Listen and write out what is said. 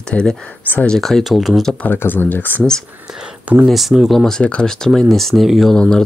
TL. Sadece kayıt olduğunuzda para kazanacaksınız. Bunu Nesine uygulamasıyla karıştırmayın. Nesine'ye üye olanlar